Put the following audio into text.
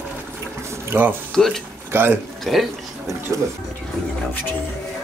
Ja. Gut. Geil. Gell? Und super. Die Dinge aufstehen.